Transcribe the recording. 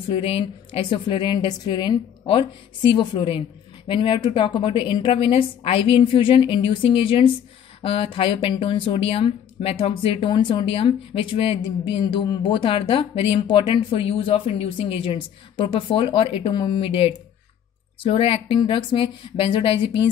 Flurane, isoflurane, desflurane और sevoflurane. When we have to talk about the intravenous IV infusion inducing agents, thiopentone sodium, methoxetone sodium, which both are the very important for use of inducing agents, propofol और etomidate. Slower acting drugs में benzodiazepines.